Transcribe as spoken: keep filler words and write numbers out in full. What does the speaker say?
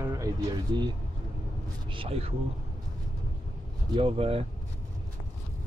A D R D, Szajchu, Jowe.